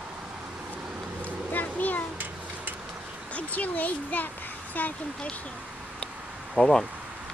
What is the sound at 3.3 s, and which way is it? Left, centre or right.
A child's voice, left.